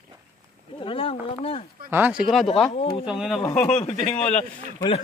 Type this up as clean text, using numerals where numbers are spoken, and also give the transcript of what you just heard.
Ito na lang, wala na. Ha? Sigurado ka? Putang ina ko. Pagtingin mo, wala. Wala.